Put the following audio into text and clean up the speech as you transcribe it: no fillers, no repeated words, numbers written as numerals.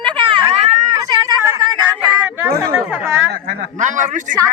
নাংলার মিষ্টি।